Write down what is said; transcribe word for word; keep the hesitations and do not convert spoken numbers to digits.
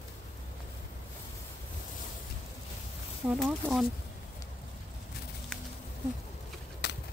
อ่อนอ่อนอ่อน